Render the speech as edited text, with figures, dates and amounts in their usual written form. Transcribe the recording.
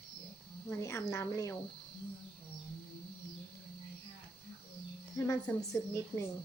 วันนี้อาบน้ำเร็ว ให้มันซึมๆนิดนึง